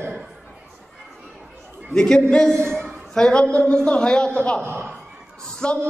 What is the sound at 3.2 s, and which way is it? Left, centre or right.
A man's voice, centre.